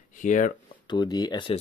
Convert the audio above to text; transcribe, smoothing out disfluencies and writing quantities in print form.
Here to the